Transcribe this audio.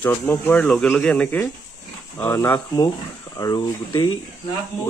জন্ম হোৱাৰ লগে লগে এনেকে নাক মুখ আৰু গোটেই।